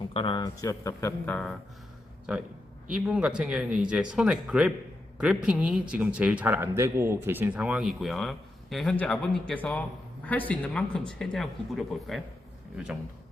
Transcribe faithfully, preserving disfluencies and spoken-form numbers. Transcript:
손가락 쥐었다 폈다. 자, 이분 같은 경우에는 이제 손에 grip, gripping이 지금 제일 잘 안 되고 계신 상황이고요. 그냥 현재 아버님께서 할 수 있는 만큼 최대한 구부려 볼까요? 이 정도.